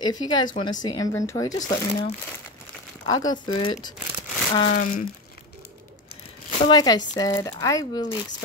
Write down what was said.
If you guys want to see inventory, just let me know. I'll go through it. But like I said, I really expect.